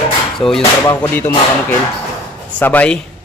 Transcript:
So yung trabaho ko dito mga kamukil, sabay.